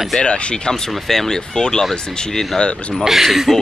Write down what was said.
Better, she comes from a family of Ford lovers and she didn't know that was a Model T Ford.